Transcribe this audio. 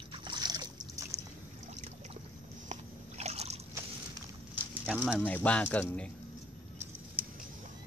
Chấm anh này 3 cần đi.